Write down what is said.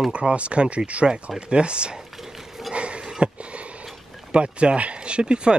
Cross-country trek like this. But should be fun.